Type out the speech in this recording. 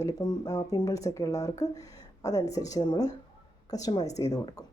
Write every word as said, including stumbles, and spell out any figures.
ഇപ്പം പിമ്പിൾസൊക്കെ ഉള്ളവർക്ക് അതനുസരിച്ച് നമ്മൾ കസ്റ്റമൈസ് ചെയ്ത് കൊടുക്കും.